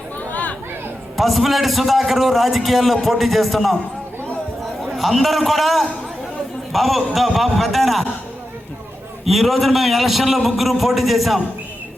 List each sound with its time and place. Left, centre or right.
0.2 s a sound: left
1.1 s a man's voice: centre
4.8 s a man's voice: centre
9.2 s a man's voice: centre